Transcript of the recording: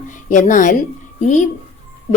എന്നാൽ ഈ